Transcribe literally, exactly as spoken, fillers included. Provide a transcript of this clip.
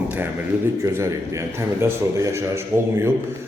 Təmirlidir, gözəl evdir. Yəni təmirdən sonra da yaşayış olmayıb.